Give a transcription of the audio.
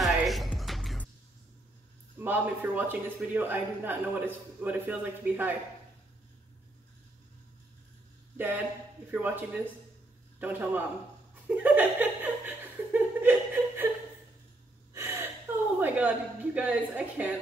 High. Mom, if you're watching this video, I do not know what it feels like to be high. Dad, if you're watching this, don't tell Mom. Oh my god, you guys, I can't.